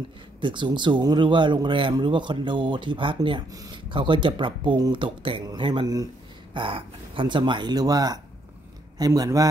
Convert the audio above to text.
ตึกสูงๆหรือว่าโรงแรมหรือว่าคอนโดที่พักเนี่ยเขาก็จะปรับปรุงตกแต่งให้มัน ทันสมัยหรือว่า ให้เหมือนว่า